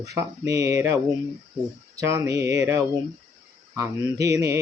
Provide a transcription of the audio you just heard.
ഉഷനേരവും ഉച്ചനേരവും അന്തിനേരവും.